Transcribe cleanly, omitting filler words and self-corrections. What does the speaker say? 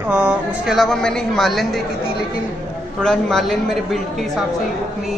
उसके अलावा मैंने हिमालयन देखी थी, लेकिन थोड़ा हिमालयन मेरे बिल्ड के हिसाब से उतनी।